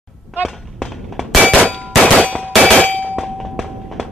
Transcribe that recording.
Up.